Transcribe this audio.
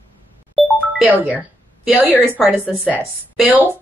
Failure. Failure is part of success. Fail.